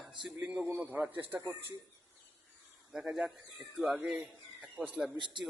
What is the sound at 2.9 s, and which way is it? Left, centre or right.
A man's voice, centre.